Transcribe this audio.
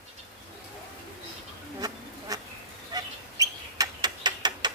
(no speech)